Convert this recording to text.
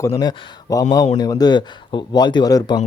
வந்தோடனே வாமா உன்னை வந்து வாழ்த்தி வர இருப்பாங்க.